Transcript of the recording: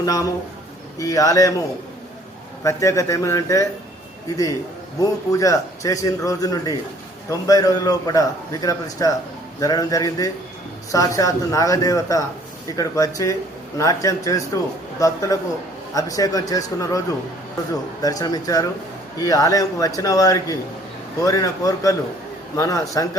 ఉన్నాము. ఈ ఆలయము ప్రత్యేకత ఏమిటంటే ఇది భూమి పూజ చేసిన రోజు నుండి 90 రోజుల లోపల విగ్రహ ప్రతిష్ఠ జరగడం జరిగింది. సాక్షాత్ నాగదేవత ఇక్కడికి వచ్చి నాట్యం చేస్తూ భక్తులకు అభిషేకం చేసుకున్న రోజు దర్శనమిచ్చారు. ఈ ఆలయంకు వచ్చిన వారికి కోరిన కోరికలు మన.